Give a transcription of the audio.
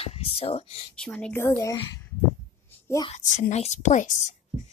So if you want to go there, yeah, it's a nice place.